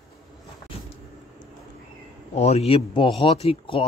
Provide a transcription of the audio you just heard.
और ये बहुत ही।